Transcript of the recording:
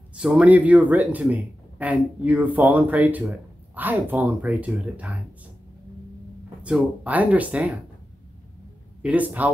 So many of you have written to me and you have fallen prey to it. I have fallen prey to it at times. So I understand. It is powerful.